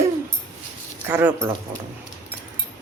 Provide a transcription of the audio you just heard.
கருவேப்பிலை போடுவோம்.